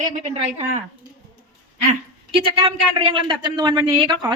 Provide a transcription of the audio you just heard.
ขไม่เป็นไรค่ะ อ่ะกิจกรรมการเรียงลำดับจำนวนวันนี้ก็ขอ